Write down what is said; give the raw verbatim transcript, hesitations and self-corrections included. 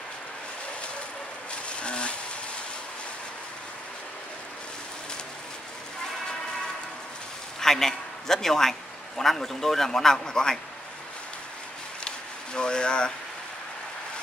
À. Hành này, rất nhiều hành. Món ăn của chúng tôi là món nào cũng phải có hành. Rồi.